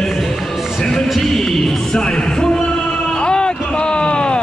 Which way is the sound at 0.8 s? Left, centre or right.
Centre.